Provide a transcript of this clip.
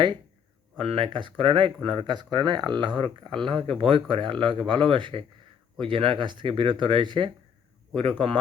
অন্যায় কাজ করে নাই, গুনার কাজ করে নাই, আল্লাহকে ভয় করে, আল্লাহকে ভালোবাসে, ওই জেনার কাছ থেকে বিরত রয়েছে, ওই রকম।